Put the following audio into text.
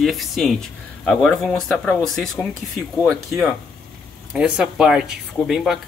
E eficiente. Agora eu vou mostrar para vocês como que ficou aqui, ó, essa parte. Ficou bem bacana.